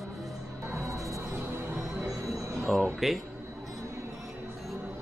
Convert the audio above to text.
Okay.